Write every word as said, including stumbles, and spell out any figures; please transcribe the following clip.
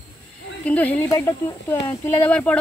কিন্তু হেলিপ্যাডটা তুলে দেওয়ার পর।